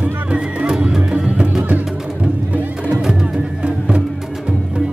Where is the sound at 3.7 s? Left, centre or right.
Centre.